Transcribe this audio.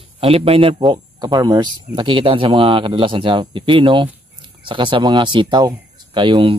Ang leaf miner po, ka-farmers, nakikita sa mga kadalasan sa pipino, saka sa mga sitaw, saka yung